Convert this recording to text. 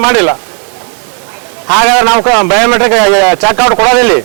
ಮಾಡಿಲ್ಲ. ಹಾಗಾದ್ರೆ ನಾವು biometric check out ಕೊಡೋದಿಲ್ಲ.